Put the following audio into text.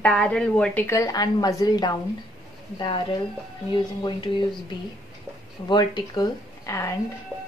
Barrel vertical and muzzle down. Barrel, I'm going to use B, vertical and